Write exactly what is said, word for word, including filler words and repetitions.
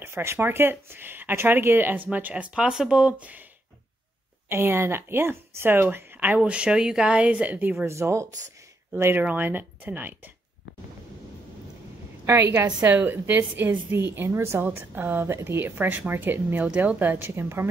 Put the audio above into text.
Fresh Market. I try to get as much as possible. And yeah, so I will show you guys the results later on tonight. All right, you guys, so this is the end result of the Fresh Market meal deal, the chicken parmesan.